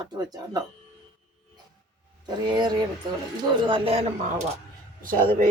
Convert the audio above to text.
നട്ടു വെച്ചാണ്ടോ ചെറിയ ചെറിയ വിത്തുകൾ. ഇതൊരു നല്ല ഇനം മാവാണ്. പക്ഷെ അത്.